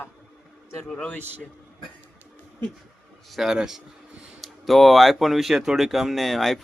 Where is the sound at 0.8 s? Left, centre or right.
Centre.